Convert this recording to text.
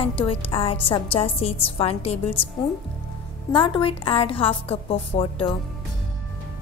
And to it add sabja seeds 1 tablespoon. Now to it add half cup of water.